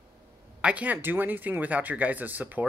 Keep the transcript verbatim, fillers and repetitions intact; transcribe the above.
I can't do anything without your guys' support.